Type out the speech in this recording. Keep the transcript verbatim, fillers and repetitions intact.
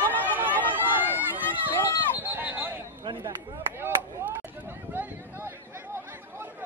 Running back.